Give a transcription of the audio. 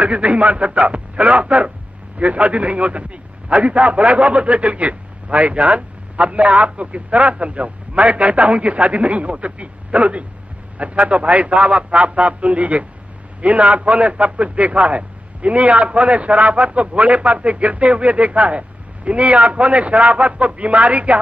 हरगिज नहीं मान सकता। चलो अख्तर, ये शादी नहीं हो सकती। हाजी साहब, बारात वापस ले चलिए। भाईजान, अब मैं आपको किस तरह समझाऊं? मैं कहता हूँ ये शादी नहीं हो सकती। चलो जी। अच्छा तो भाई साहब, आप साफ साफ सुन लीजिए। इन आंखों ने सब कुछ देखा है, इन्हीं आंखों ने शराफत को घोड़े पर से गिरते हुए देखा है, इन्हीं आंखों ने शराफत को बीमारी के।